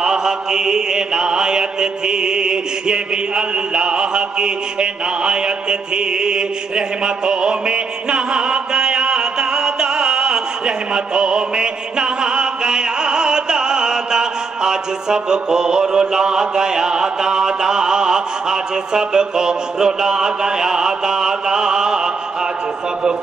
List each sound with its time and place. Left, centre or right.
0.0 s mantra: centre
7.2 s music: centre